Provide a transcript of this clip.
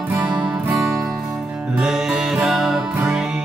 Let our praise.